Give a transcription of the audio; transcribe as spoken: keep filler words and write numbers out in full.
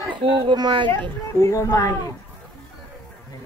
Jugo Maggi. Jugo Maggi.